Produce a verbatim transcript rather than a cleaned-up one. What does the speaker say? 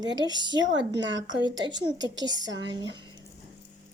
Всі однакові, точно такі самі.